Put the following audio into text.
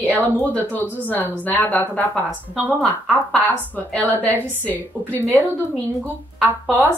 Ela muda todos os anos, né, a data da Páscoa. Então vamos lá. A Páscoa, ela deve ser o primeiro domingo após